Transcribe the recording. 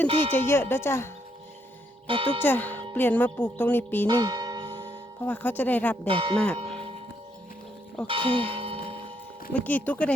นที่จะเยอะนะจ้ะ แต่ตุ๊กจะเปลี่ยนมาปลูกตรงนี้ปีนี้ เพราะว่าเขาจะได้รับแดดมาก โอเค เมื่อกี้ตุ๊กก็ได้